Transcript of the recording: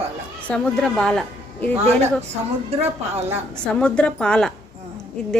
సముద్ర బాల. ఇది దేనికి? సముద్రపాల. సముద్రపాల. ఇది.